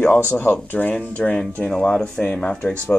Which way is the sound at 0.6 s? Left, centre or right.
Left.